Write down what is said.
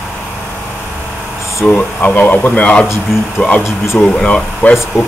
So I'll put my RGB to RGB. So now press OK.